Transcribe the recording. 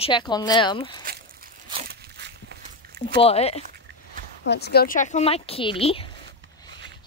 Check on them. But let's go check on my kitty.